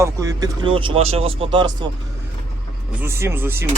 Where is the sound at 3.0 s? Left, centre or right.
Centre.